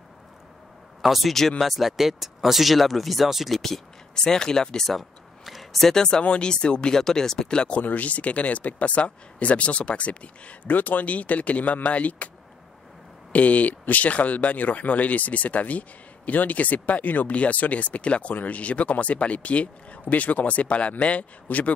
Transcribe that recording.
Ensuite je masse la tête, ensuite je lave le visage, ensuite les pieds. C'est un khilaf des savants. Certains savants ont dit que c'est obligatoire de respecter la chronologie. Si quelqu'un ne respecte pas ça, les ablutions ne sont pas acceptées. D'autres ont dit, tel que l'imam Malik et le Cheikh Al-Albani, de cet avis, ils ont dit que ce n'est pas une obligation de respecter la chronologie. Je peux commencer par les pieds, ou bien je peux commencer par la main, ou je peux